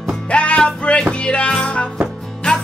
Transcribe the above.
I'll break it off.